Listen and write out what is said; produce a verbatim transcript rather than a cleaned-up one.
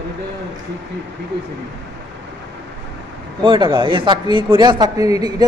ঠিক ঠিক হয়েছে। কয় টাকা এই চাকরি করিয়া চাকরি এটা।